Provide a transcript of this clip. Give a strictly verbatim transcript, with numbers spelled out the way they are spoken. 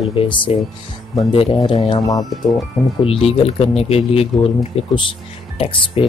से बंदे रह रहे हैं वहाँ पे, तो उनको लीगल करने के लिए गवर्नमेंट के कुछ टैक्स पे।